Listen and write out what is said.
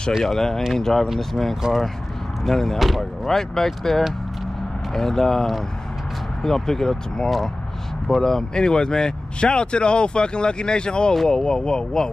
Show y'all that I ain't driving this man car. None of that. I parked it right back there, and we're gonna pick it up tomorrow. But anyways, man, shout out to the whole fucking Lucky Nation. Oh, whoa, whoa, whoa, whoa,